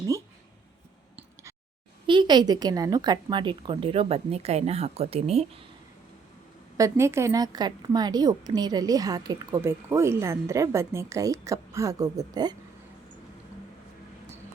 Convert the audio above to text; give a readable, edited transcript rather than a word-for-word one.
ಈಗ ಇದಕ್ಕೆ ನಾನು ಕಟ್ ಮಾಡಿಟ್ಕೊಂಡಿರೋ ಬದನೆಕಾಯಿನ ಹಾಕ್ಕೋತೀನಿ. ಬದನೆಕಾಯಿನ ಕಟ್ ಮಾಡಿ ಉಪ್ಪು ನೀರಲ್ಲಿ ಹಾಕಿಟ್ಕೋಬೇಕು, ಇಲ್ಲಾಂದರೆ ಬದನೆಕಾಯಿ ಕಪ್ಪಾಗೋಗುತ್ತೆ.